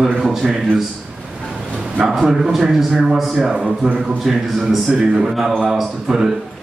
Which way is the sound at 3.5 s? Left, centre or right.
Right.